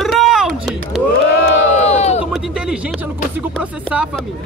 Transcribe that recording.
Round! Eu sou muito inteligente, eu não consigo processar, família.